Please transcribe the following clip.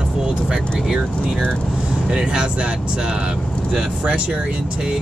Manifolds, a factory air cleaner, and it has that the fresh air intake.